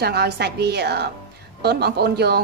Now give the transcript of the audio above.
ចង់ឲ្យសាច់វាទន់បងប្អូនយក។